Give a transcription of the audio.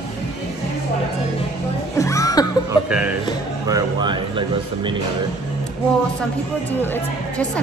Okay, but why? Like, what's the meaning of it? Well, some people do, it's just a